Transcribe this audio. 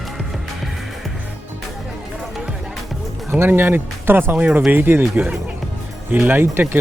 അങ്ങനെ ഞാൻ ഇത്ര സമയം ഇവിടെ വെയിറ്റ് ചെയ്ത് നിൽക്കുമായിരുന്നു. ഈ ലൈറ്റൊക്കെ.